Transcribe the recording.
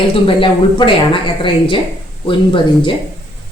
തുമ്പെല്ലാം ഉൾപ്പെടെയാണ്. എത്ര inch? 9 inch.